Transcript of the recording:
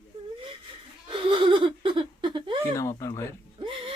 কি নাম আপনার ভাইয়ের?